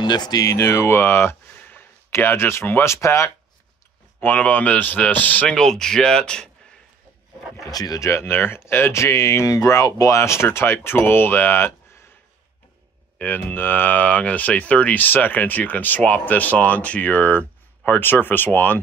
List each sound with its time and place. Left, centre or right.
0.0 s speech: left
0.4 s speech: left
4.2 s speech: left
7.7 s speech: left
8.1 s speech: left
13.2 s speech: left